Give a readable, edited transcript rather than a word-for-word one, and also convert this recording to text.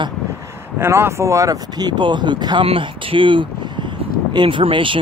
An awful lot of people who come to information